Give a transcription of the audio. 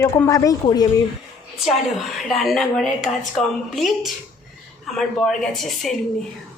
এরকমভাবেই করি আমি। চলো, রান্নাঘরের কাজ কমপ্লিট। আমার বর গেছে সেলুনে।